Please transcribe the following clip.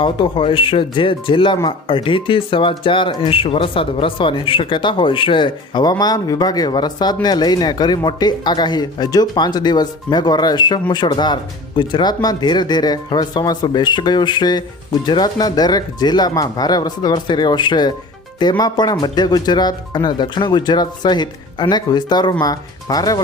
આવતો હોય છે, જે જિલ્લામાં 2.5થી 4.25 ઇંચ વરસાદ વરસવાની શક્યતા હોય છે. હવામાન વિભાગે વરસાદને લઈને કરી મોટી આગાહી. હજુ 5 દિવસ મેઘો રહેશે મુશળધાર. ગુજરાતમાં ધીરે ધીરે હવે ચોમાસું બેસી ગયું છે. ગુજરાતના દરેક જિલ્લામાં ભારે વરસાદ વરસી રહ્યો છે. તેમાં પણ મધ્ય ગુજરાત અને દક્ષિણ ગુજરાત સહિત અનેક વિસ્તારોમાં ભારે.